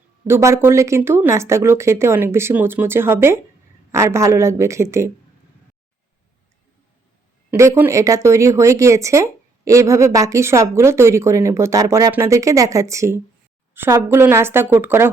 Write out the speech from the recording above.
দুবার করলে কিন্তু নাস্তাগুলো খেতে অনেক বেশি মুচমুচে হবে আর ভালো লাগবে খেতে। দেখুন, এটা তৈরি হয়ে গিয়েছে। এইভাবে বাকি সবগুলো তৈরি করে নেব, তারপরে আপনাদেরকে দেখাচ্ছি। সবগুলো নাস্তা কোট করা।